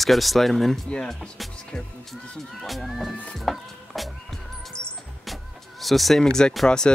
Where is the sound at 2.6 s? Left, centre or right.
Centre.